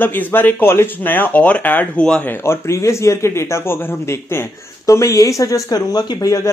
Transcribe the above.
मतलब इस बार एक कॉलेज नया और ऐड हुआ है और प्रीवियस ईयर के डेटा को अगर हम देखते हैं तो मैं यही सजेस्ट करूंगा कि भाई अगर